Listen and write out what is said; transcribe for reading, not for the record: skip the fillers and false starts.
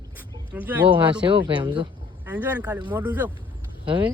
બહુ હાસે હો ભાઈ, આમ જો. આમ જો ને, ખાલી મોઢું જો. હવે.